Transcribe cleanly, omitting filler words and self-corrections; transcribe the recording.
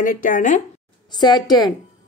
പ്ലാനറ്റാണ് Saturn.